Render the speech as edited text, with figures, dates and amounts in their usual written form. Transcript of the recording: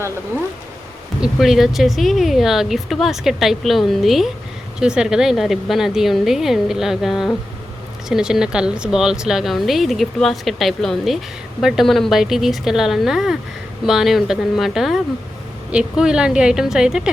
వాళ్ళము. ఇప్పుడు ఇది వచ్చేసి గిఫ్ట్ బాస్కెట్ టైప్లో ఉంది. చూసారు కదా, ఇలా రిబ్బన్ అది ఉండి అండ్ ఇలాగా చిన్న చిన్న కలర్స్ బాల్స్ లాగా ఉండి ఇది గిఫ్ట్ బాస్కెట్ టైప్లో ఉంది. బట్ మనం బయటికి తీసుకెళ్ళాలన్నా బాగానే ఉంటుంది అనమాట. ఎక్కువ ఇలాంటి ఐటమ్స్ అయితే.